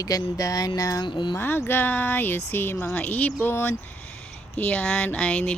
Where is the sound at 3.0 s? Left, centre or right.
Left.